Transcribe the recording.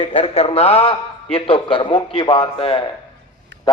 घर करना ये तो कर्मों की बात है.